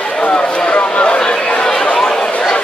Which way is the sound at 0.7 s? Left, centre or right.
Left.